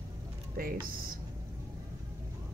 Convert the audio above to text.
Base.